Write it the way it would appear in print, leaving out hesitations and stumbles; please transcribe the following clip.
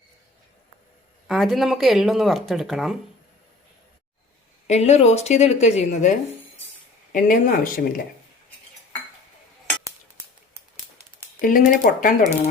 ആദ്യം നമുക്ക് എള്ളൊന്ന് വറുത്തെടുക്കണം. എള്ള് റോസ്റ്റ് ചെയ്തെടുക്കുക ചെയ്യുന്നത്, എണ്ണയൊന്നും ആവശ്യമില്ല. എള്ളിങ്ങനെ പൊട്ടാൻ തുടങ്ങണം.